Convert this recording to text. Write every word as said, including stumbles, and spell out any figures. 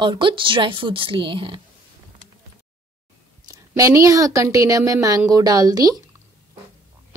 और कुछ dry fruits लिए हैं। मैंने यहाँ कंटेनर में मैंगो डाल दी।